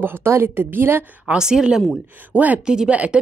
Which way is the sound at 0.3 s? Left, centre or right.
Right.